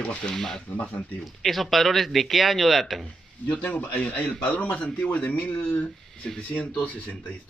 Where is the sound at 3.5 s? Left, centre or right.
Left.